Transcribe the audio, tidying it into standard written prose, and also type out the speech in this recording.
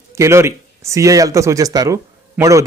Calorie CALతో సూచిస్తారు. మూడవది.